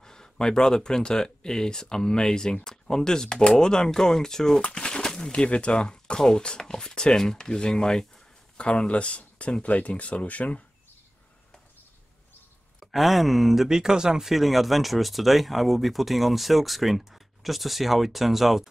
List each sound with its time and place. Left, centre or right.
0.0 s speech: centre; by 10.6 s left
12.8 s speech: centre
13.7 s speech: centre
14.3 s speech: centre